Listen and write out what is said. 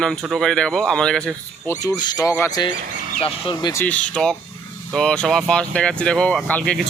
ছোটো গাড়ি দেখাবো। আমাদের কাছে প্রচুর স্টক আছে, 400-র বেশি স্টক। তো সবার ফার্স্ট দেখাচ্ছি, দেখো কালকে কিছু।